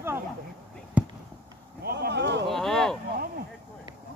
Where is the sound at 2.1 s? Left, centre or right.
Right.